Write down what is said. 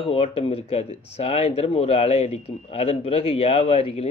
ஓட்டம் இருக்காது. சாயந்தரம் ஒரு அலை அடிக்கும். அதன் பிறகு வியாபாரிகளின்.